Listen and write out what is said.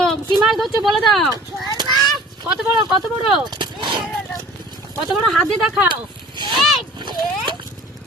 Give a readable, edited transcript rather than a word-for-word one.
কি মাছ ধরছো বলে দাও। কত বড়, কত বড়, কত বড়, হাত দিয়ে দেখাও।